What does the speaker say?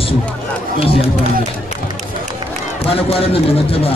Su don su yi alfahari da shi. Kwana-kwanan nan mai martaba.